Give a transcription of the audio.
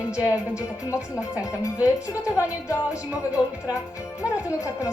Będzie takim mocnym akcentem w przygotowaniu do zimowego ultramaratonu.